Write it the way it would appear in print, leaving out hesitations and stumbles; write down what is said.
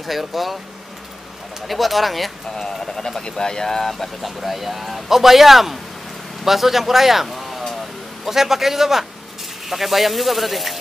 Sayur kol. Ini buat orang ya? Kadang-kadang pakai bayam, bakso campur ayam. Oh, bayam. Bakso campur ayam. Oh, iya. Oh, saya pakai juga, Pak. Pakai bayam juga berarti. Iya.